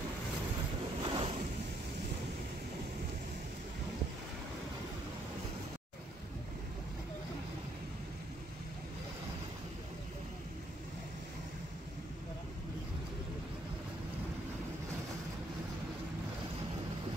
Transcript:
(no speech)